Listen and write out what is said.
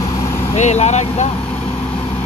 ఏ లారా.